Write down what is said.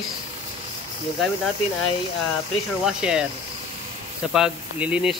Yung gamit natin ay pressure washer sa paglilinis.